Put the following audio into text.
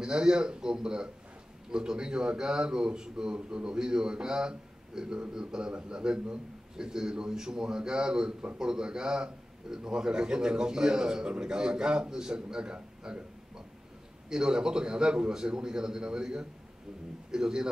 Laminaria compra los tornillos acá, los vidrios acá, para las LED, ¿no? Los insumos acá, el transporte acá, nos baja el costo de la gente compra en los supermercados acá. Exacto, acá. Bueno. Y luego la moto ni hablar porque va a ser única en Latinoamérica. Ellos tienen la